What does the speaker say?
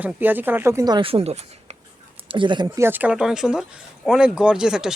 দেখেন পেঁয়াজি কালারটাও কিন্তু অনেক সুন্দর। এই যে দেখেন পেঁয়াজ কালারটা অনেক সুন্দর, অনেক গর্জিয়াস একটা।